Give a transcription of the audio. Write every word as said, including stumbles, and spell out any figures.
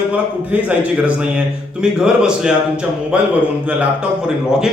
तुम्हाला कुठेही जायची गरज नाहीये. तुम्ही घर बसल्या तुमच्या मोबाईलवरून किंवा लॅपटॉपवरून लॉग इन.